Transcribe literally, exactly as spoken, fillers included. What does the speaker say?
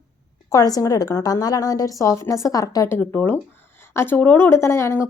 കുഴച്ചും കൂടെ എടുക്കണം കേട്ടോ. എന്നാലാണ് അതിന്റെ ഒരു സോഫ്റ്റ്നെസ് കറക്റ്റായിട്ട് കിട്ടുള്ളൂ. ആ ചൂടോടുകൂടി തന്നെ ഞാനങ്ങ്.